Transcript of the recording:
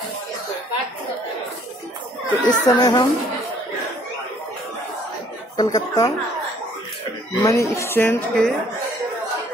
तो इस समय हम कलकत्ता मनी एक्सचेंज के।